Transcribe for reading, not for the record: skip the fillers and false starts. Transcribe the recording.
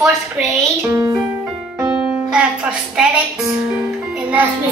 Fourth grade. I have prosthetics, and that's